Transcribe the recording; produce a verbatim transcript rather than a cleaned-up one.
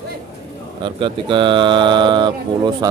Harga tiga puluh satu.